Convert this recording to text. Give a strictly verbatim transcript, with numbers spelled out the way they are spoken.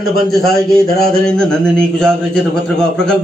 पंचसायके धराधरेन्द्र नंदिनी कुशाग्र चित्रपत्र का प्रकल्प।